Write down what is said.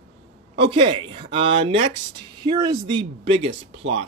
Okay, next, here is the biggest plot.